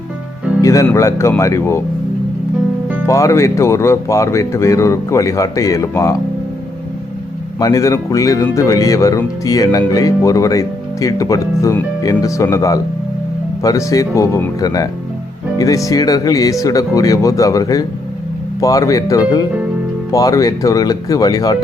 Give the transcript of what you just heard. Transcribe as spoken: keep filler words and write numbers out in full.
இதன் விளக்கம் அறிவோம். பார்வையற்ற ஒருவர் பார்வையற்ற வேறொருவருக்கு வழிகாட்ட இயலுமா? மனிதனுக்குள்ளிருந்து வெளியே வரும் தீய எண்ணங்களே ஒருவரை தீட்டுப்படுத்தும் என்று சொன்னதால் பரிசேயர் கோபமுற்றனர். இதை சீடர்கள் இயேசுவிடம் கூறியபோது அவர்கள், பார்வையற்றவர்கள் பார்வையற்றவர்களுக்கு வழிகாட்ட.